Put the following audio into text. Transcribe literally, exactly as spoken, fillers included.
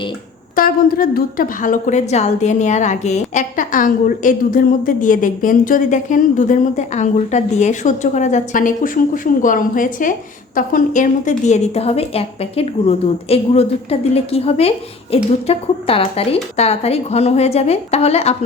তবে বন্ধুরা, দুধটা ভালো করে জাল দিয়ে নেওয়ার আগে একটা আঙ্গুল এই দুধের মধ্যে দিয়ে দেখবেন। যদি দেখেন দুধের মধ্যে আঙ্গুলটা দিয়ে সহ্য করা যাচ্ছে, মানে কুসুম কুসুম গরম হয়েছে, তখন এর মধ্যে দিয়ে দিতে হবে এক প্যাকেট গুঁড়ো দুধ। এই গুঁড়ো দুধটা দিলে কি হবে, এই দুধটা খুব তাড়াতাড়ি তাড়াতাড়ি ঘন হয়ে যাবে। তাহলে আপনার